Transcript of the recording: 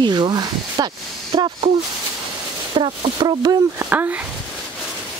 Вижу. Так, травку. Травку пробуем. А?